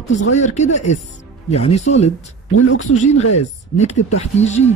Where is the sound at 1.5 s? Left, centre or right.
Centre.